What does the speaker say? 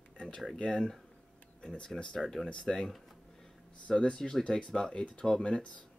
Enter again, and it's going to start doing its thing. So this usually takes about 8 to 12 minutes.